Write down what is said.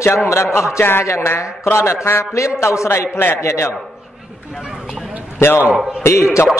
ចឹងមិនដឹងអស់ចាយ៉ាងណា គ្រាន់តែថាភ្លាមទៅស្រីផ្លែតញាតិញោម ញោមអីចុក។